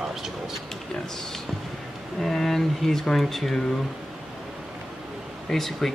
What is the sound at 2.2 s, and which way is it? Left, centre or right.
Speech, centre.